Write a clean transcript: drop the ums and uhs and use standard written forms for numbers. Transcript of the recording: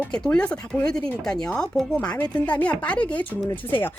이렇게 돌려서 다 보여드리니까요. 보고 마음에 든다면 빠르게 주문을 주세요.